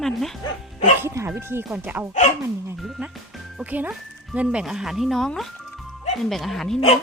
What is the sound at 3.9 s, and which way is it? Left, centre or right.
Speech, right.